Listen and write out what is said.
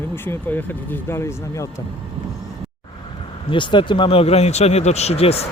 My musimy pojechać gdzieś dalej z namiotem. Niestety mamy ograniczenie do 30.